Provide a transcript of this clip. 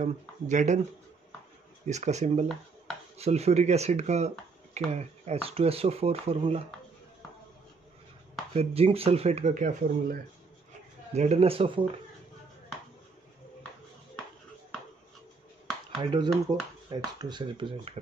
हम Zn इसका symbol है। सल्फ्यूरिक एसिड का क्या है, H2SO4 formula. फिर जिंक सल्फेट का क्या फॉर्मूला है, ZnSO4। Hydrogen को H2 से रिप्रेजेंट करते हैं।